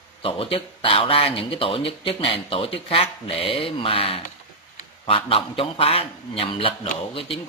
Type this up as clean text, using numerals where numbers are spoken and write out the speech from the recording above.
Tổ chức tạo ra những cái tổ chức này, tổ chức khác để mà hoạt động chống phá nhằm lật đổ cái chính.